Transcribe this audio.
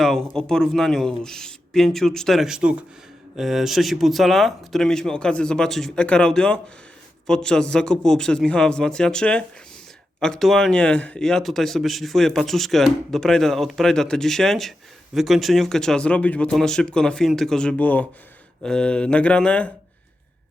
O porównaniu 5, 4 sztuk 6,5 cala, które mieliśmy okazję zobaczyć w eCar Audio podczas zakupu przez Michała wzmacniaczy. Aktualnie ja tutaj sobie szlifuję paczuszkę do Pride'a, od Pride'a T10. Wykończeniówkę trzeba zrobić, bo to na szybko na film, tylko żeby było nagrane.